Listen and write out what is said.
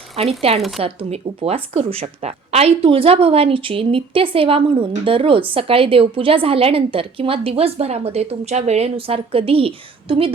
आणि त्यानुसार तुम्ही उपवास करू शकता. आई तुळजाभवानीची नित्यसेवा म्हणून दररोज सकाळी देवपूजा झाल्यानंतर किंवा दिवसभरामध्ये तुमच्या वेळेनुसार कधीही तुम्ही.